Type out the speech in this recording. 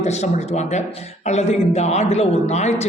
தரிசனம் பண்ணிட்டு வாங்க. அல்லது இந்த ஆண்டில் ஒரு ஞாயிற்று.